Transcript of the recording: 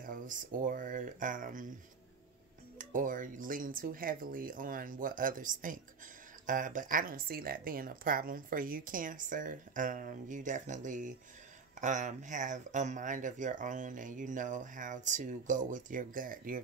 Else or lean too heavily on what others think. But I don't see that being a problem for you, Cancer. You definitely have a mind of your own, and you know how to go with your gut. You're